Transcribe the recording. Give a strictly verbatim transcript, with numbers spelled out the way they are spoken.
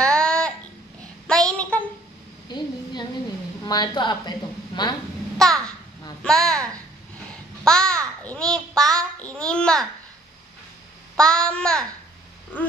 Ma, ma ini kan. Ini yang ini nih. Ma itu apa itu? Ma? Ta. Ma. Ma. Pa, ini pa, ini ma. Pa, ma.